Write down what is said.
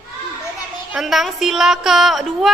Tentang sila kedua.